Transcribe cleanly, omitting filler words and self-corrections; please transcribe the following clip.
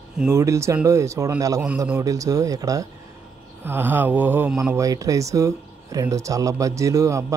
Noodles అండి, చూడండి ఎలా ఉందో నూడిల్స్ ఇక్కడ. ఆహా ఓహో, మన వైట్ రైస్, రెండు చల్ల బజ్జీలు. అబ్బా.